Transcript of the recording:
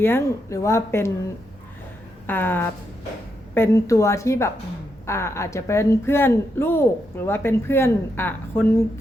ยงหรือว่าเป็นตัวที่แบบอาจจะเป็นเพื่อนลูกหรือว่าเป็นเพื่อนคน